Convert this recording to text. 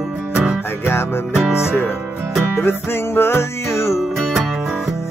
I got my maple syrup, everything but you.